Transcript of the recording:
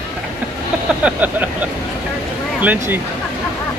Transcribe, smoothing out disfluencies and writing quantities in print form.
Flinchy.